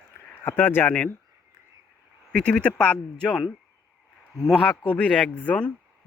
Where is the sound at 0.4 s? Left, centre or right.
Left.